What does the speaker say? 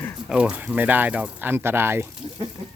โอ้ไม่ได้ดอกอันตราย